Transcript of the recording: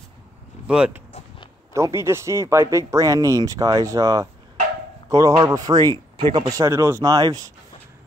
But don't be deceived by big brand names, guys. Go to Harbor Freight, pick up a set of those knives.